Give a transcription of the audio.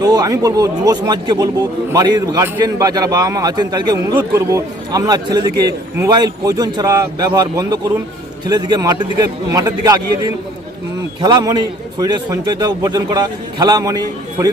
তো আমি বলবো, যুব সমাজকে বলবো, বাড়ির গার্জেন বা যারা বাবা মা আছেন তাদেরকে অনুরোধ করব, আপনার ছেলেদেরকে মোবাইল প্রয়োজন ছাড়া ব্যবহার বন্ধ করুন। ছেলেদিকে মাঠের দিকে আগিয়ে দিন। খেলা মানে শরীরের সঞ্চয়তা উপার্জন করা, খেলা মানে শরীর।